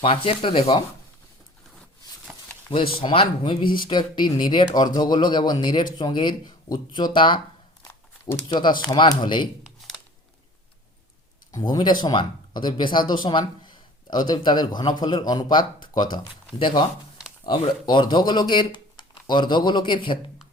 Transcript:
পাঁচেরটা দেখো, বলে সমান ভূমি বিশিষ্ট একটি নিরেট অর্ধগোলক এবং নিরেট চোঙের উচ্চতা উচ্চতা সমান হলে, ভূমিটা সমান, অতএব ব্যাসার্ধ সমান, অতএব তাদের ঘনফলের অনুপাত কত? দেখো, আমরা অর্ধগোলকের ক্ষেত্রে।